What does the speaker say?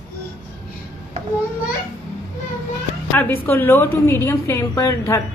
अब इसको लो to medium flame पर ढक